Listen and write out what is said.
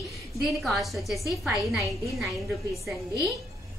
దీని కాస్ట్ వచ్చేసి 599 రూపీస్ అండి.